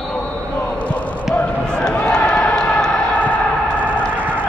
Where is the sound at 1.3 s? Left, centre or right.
Centre.